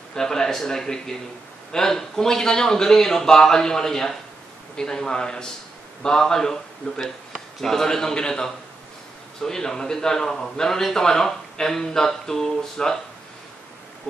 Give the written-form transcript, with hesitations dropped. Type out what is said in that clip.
Kaya pala SLI Crate Gaming. Ayan, kung makikita nyo, ang galing yun, no? Bakal yung ano niya. Makita nyo maayos. Bakal, oh. Lupit. Hindi ko tulad ng ganito. So, yun lang. Maganda lang ako. Meron rin itong ano, M.2 slot.